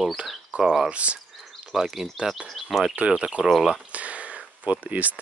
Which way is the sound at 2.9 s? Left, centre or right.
Right.